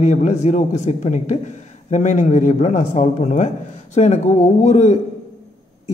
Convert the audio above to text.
வேரியபிளை ஜீரோவுக்கு செட் பண்ணிக்கிட்டு ரிமைனிங் வேரியபிளை நான் சால்வ் பண்ணுவேன். ஸோ எனக்கு ஒவ்வொரு